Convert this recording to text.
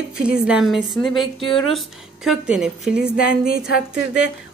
Filizlenmesini bekliyoruz. Köklenip filizlendiği takdirde